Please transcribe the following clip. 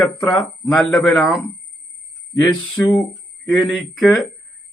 എത്ര നല്ലവനാം യേശു എനിക്ക്.